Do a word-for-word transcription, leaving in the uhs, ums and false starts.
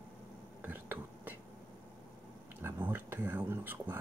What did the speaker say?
Per tutti. La morte ha uno sguardo.